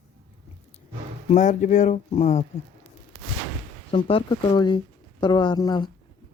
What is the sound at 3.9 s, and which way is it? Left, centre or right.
Speech, centre.